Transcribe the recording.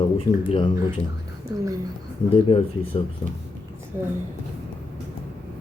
56이라는 거지. 4배 할 수 있어, 없어? 없어요.